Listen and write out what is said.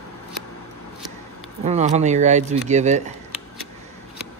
I don't know how many rides we give it.